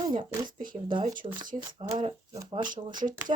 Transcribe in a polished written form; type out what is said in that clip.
Успіхів, вдачі у всіх сферах вашого життя.